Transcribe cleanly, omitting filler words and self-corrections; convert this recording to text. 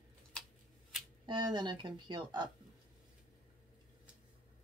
And then I can peel up.